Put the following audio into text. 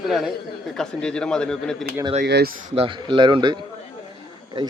Cousin ചേച്ചിയുടെ മദനവെപ്പിന് എത്തിയിരിക്കുകയാണ്. Guys, ഇതാ എല്ലാവരും ഉണ്ട്. ഗൈസ്.